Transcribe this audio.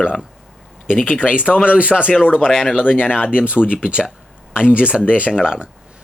എനിക്ക് ക്രൈസ്തവ മതവിശ്വാസികളോട് പറയാനുള്ളത് ഞാൻ ആദ്യം സൂചിപ്പിച്ച 5 സന്ദേശങ്ങളാണ്.